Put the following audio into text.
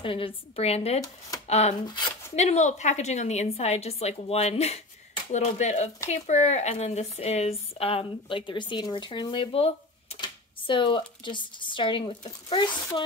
And it's branded. Minimal packaging on the inside, just like one little bit of paper, and then this is like the receipt and return label. So just starting with the first one.